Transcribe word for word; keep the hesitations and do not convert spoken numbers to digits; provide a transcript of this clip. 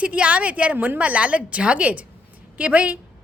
આવે ત્યારે મનમાં લાલચ જાગે જ કે ભાઈ.